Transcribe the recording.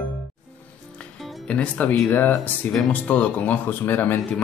En esta vida, si vemos todo con ojos meramente humanos,